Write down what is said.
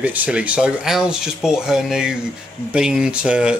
Bit silly. So Al's just bought her new bean to